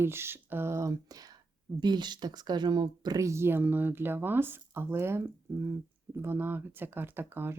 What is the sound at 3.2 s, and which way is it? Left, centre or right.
Speech, right.